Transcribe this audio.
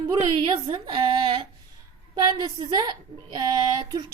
Burayı yazın. Ben de size Türkçe.